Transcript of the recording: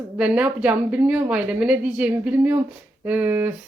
Ben ne yapacağımı bilmiyorum. Aileme ne diyeceğimi bilmiyorum.